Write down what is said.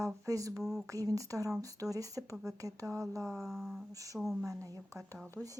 В Facebook і в Instagram сторіси повикидала, що у мене є в каталозі.